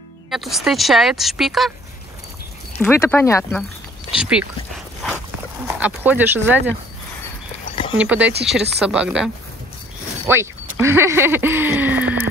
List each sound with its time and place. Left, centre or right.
0.3 s speech: centre
2.8 s speech: centre
4.2 s speech: centre
8.0 s speech: centre